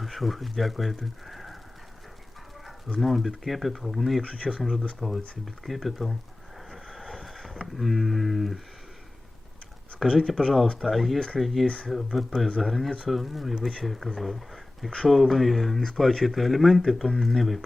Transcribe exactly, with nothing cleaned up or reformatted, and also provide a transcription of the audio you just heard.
Що ви дякуєте. Знову BitCapital. Вони, якщо чесно, вже достали ці BitCapital. М, Скажите, пожалуйста, а если есть В П за границу, ну і вище я казав. Якщо ви не сплачуєте аліменти, то не.